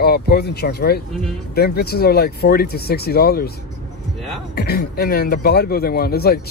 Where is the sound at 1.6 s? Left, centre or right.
Left.